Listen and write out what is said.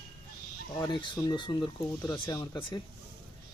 অনেক সুন্দর সুন্দর কবুতর আছে আমার কাছে।